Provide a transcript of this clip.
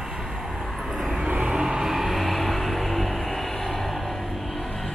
(no speech)